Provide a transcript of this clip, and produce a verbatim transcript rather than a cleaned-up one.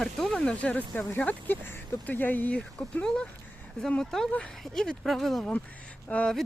Гартована, вже росте в грядки, тобто я її копнула, замотала і відправила вам. Від